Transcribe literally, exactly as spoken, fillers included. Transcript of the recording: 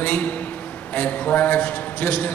And crashed just in.